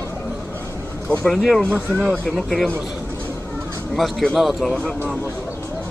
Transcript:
Comprendieron más que nada que no queríamos más que nada trabajar nada más.